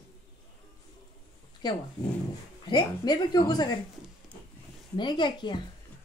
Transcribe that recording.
क्या हुआ? अरे मेरे पे क्यों गुस्सा करे? मैंने क्या किया?